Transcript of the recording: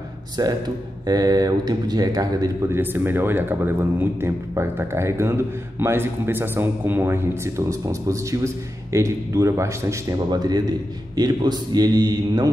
certo? O tempo de recarga dele poderia ser melhor, ele acaba levando muito tempo para estar carregando, mas em compensação, como a gente citou nos pontos positivos, ele dura bastante tempo a bateria dele. E ele não